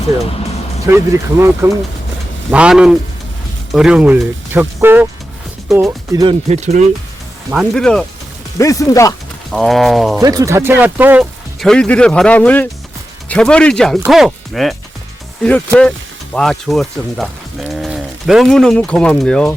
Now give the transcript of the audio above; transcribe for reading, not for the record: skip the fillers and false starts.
저희들이 그만큼 많은 어려움을 겪고 또 이런 배추를 만들어 냈습니다. 배추 자체가 또 저희들의 바람을 저버리지 않고 네. 이렇게 와 주었습니다. 네. 너무너무 고맙네요.